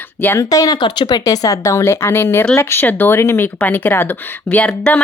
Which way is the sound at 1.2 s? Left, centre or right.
Left.